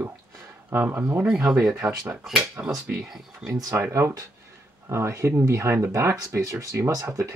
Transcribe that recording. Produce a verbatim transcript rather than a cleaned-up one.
Um, I'm wondering how they attach that clip. That must be from inside out, uh, hidden behind the back spacer, so you must have to take